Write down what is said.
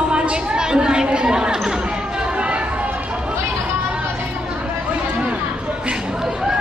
Much. Good night, everyone.